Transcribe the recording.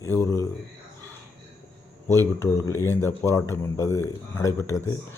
ஒரு ஓய்வு பெற்றோர்கள் இணைந்த போராட்டம் என்பது நடைபெற்றது.